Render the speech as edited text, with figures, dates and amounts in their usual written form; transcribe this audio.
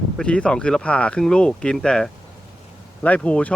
วิธีที่ 2 คือเราผ่าครึ่งลูกกินแต่ ไร่ภูช